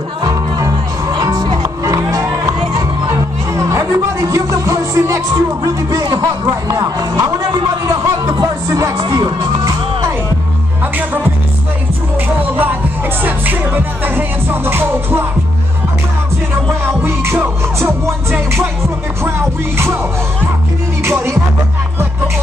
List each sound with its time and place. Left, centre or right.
0.2 s music: right
6.0 s speech: right
6.7 s speech: right
7.8 s music: right
14.0 s music: right
17.0 s music: right
21.0 s music: right